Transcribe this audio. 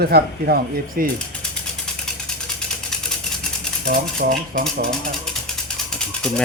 ครับพี่น้อง FC 2222ครับ คุณแม่